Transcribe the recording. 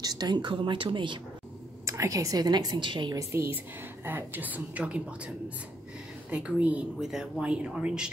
Just don't cover my tummy. Okay, so the next thing to show you is these, just some jogging bottoms. They're green with a white and orange.